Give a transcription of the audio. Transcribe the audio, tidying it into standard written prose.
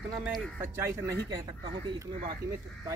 इतना मैं सच्चाई से नहीं कह सकता हूँ कि इसमें वाकई में सच्चाई।